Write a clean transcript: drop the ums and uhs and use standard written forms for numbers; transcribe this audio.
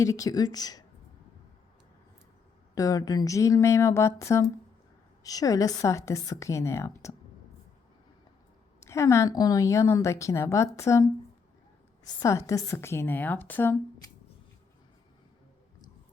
1 2 3 dördüncü ilmeğime battım. Şöyle sahte sık iğne yaptım. Hemen onun yanındakine battım. Sahte sık iğne yaptım.